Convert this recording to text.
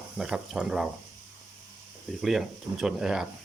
นะครับช้อนเรา หลีกเลี่ยงชุมชนแออัด